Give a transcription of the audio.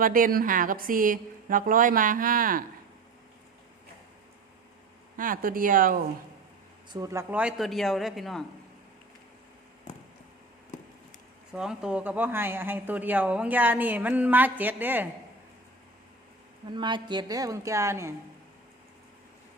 ประเด็น5กับ4หลักร้อยมา5 5ตัวเดียว สูตรหลักร้อยตัวเดียวเด้อพี่น้อง สองตัวก็บ่ให้ให้ตัวเดียวบางยานี่มันมาเจ็ดเด้ มันมาเจ็ดเด้อบางยาเนี่ย